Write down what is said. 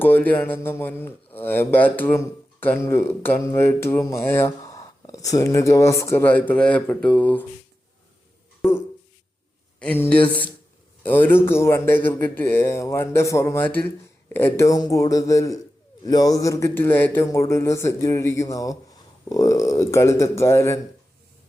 കോഹ്ലിയാണെന്ന് മുൻ ബാറ്ററും കൺവേർട്ടറുമായ സുനിൽ ഗവാസ്കർ അഭിപ്രായപ്പെട്ടു. ഒരു വൺ ഡേ ഫോർമാറ്റിൽ ഏറ്റവും കൂടുതൽ, ലോക ക്രിക്കറ്റിൽ ഏറ്റവും കൂടുതൽ സെഞ്ചുറി അടിക്കുന്ന കളിക്കാരൻ.